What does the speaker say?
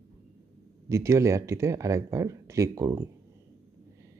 দ্বিতীয় লেয়ারটিতে আরেকবার ক্লিক করুন।